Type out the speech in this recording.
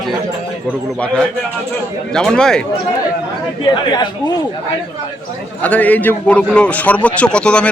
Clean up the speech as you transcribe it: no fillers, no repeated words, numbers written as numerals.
যে গরুগুলো বাঁধা। যেমন ভাই, আচ্ছা, এই যে গরুগুলো সর্বোচ্চ কত দামের?